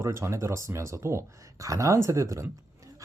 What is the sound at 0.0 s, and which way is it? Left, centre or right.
Speech, right.